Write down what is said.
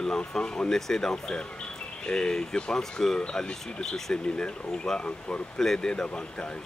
L'enfant, on essaie d'en faire. Et je pense qu'à l'issue de ce séminaire, on va encore plaider davantage.